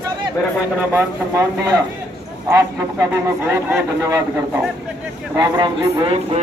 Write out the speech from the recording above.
मेरे को इतना मान सम्मान दिया, आप सबका भी मैं बहुत बहुत धन्यवाद करता हूँ। राम राम जी, बहुत बहुत।